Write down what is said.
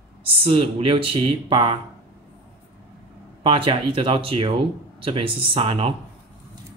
4、5、6、7、8，8加1得到9，这边是3哦。